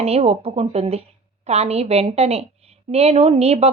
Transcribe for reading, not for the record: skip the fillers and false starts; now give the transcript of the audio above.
అని ఒప్పుకుంటుంది. కానీ వెంటనే నేను నీ